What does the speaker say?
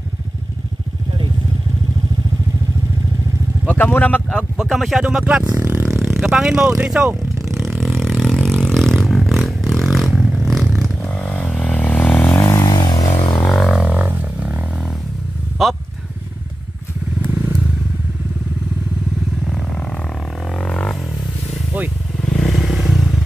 Huwag ka masyadong mag-clutch. Gapangin mo, diretso. Up. Uy.